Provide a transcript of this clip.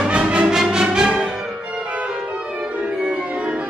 (no speech)